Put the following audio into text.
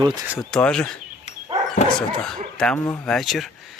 Тут теж красота. Темно, вечір.